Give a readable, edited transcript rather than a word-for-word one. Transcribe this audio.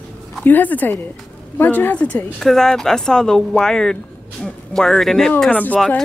You hesitated. Why'd you hesitate? Because I saw the wired word and it kind of blocked.